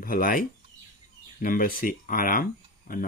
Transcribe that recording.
भलाई, number C आराम।